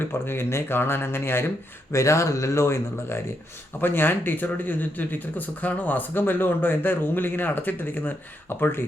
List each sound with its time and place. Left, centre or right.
0.0 s a man's voice: left
1.9 s speech: left
3.8 s a man's voice: left